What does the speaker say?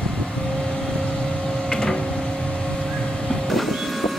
(no speech)